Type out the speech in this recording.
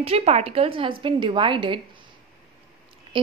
Elementary particles has been divided.